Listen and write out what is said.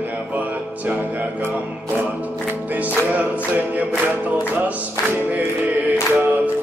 Батяня, комбат, ты сердце не прятал за спины ребят.